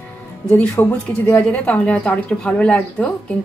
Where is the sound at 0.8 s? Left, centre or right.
Left.